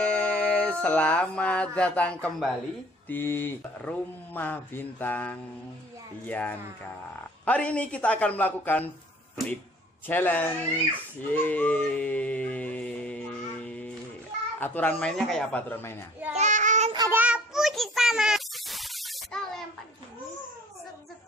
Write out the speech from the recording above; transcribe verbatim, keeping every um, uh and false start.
Selamat datang kembali di Rumah Bintang Bianca. Hari ini kita akan melakukan flip challenge. Yeay. Aturan mainnya kayak apa aturan mainnya? Dan ada apu di sana. Kita lempar gini, set, set.